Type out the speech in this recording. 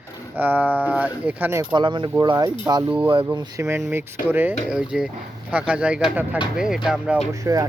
এখানে কলামের গোড়ায় বালু এবং সিমেন্ট মিক্স করে ওই যে ফাঁকা জায়গাটা থাকবে, এটা আমরা অবশ্যই।